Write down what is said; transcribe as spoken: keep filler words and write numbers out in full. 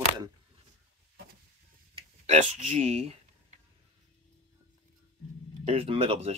With an S G. Here's the middle position.